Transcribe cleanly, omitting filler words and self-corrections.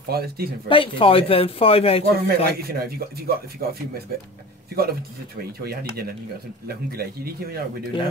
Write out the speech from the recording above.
5 is decent for About 5 then, 5 out of 10. Like, if you know, if you got a few minutes, but if you got nothing to eat or you had your dinner and you got some hungry late, you eat it like we do now.